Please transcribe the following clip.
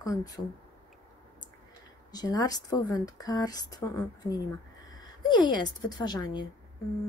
Końcu. Zielarstwo, wędkarstwo, o, pewnie nie ma. Nie, jest, wytwarzanie.